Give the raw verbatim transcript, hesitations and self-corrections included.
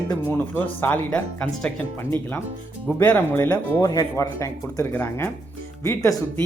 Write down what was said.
ரெண்டு மூணு ஃப்ளோர் சாலிடாக கன்ஸ்ட்ரக்ஷன் பண்ணிக்கலாம். குபேர மூலையில் over head water tank கொடுத்துருக்குறாங்க. வீட்டை சுற்றி.